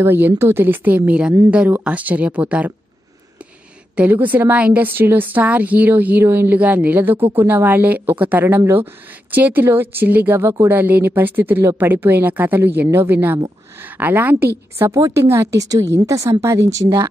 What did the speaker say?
ఎంతో తెలిస్తే మీరందరూ ఆశ్చర్యపోతారు. తెలుగు సినిమా ఇండస్ట్రీలో స్టార్ హీరో హీరోయిన్లుగా నిలదొక్కున్న వాళ్లే ఒక తరుణంలో చేతిలో చిల్లిగవ్వ కూడా లేని పరిస్థితుల్లో పడిపోయిన కథలు ఎన్నో విన్నాము. అలాంటి సపోర్టింగ్ ఆర్టిస్టు ఇంత సంపాదించిందా?